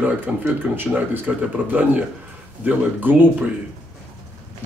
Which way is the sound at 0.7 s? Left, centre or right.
Right.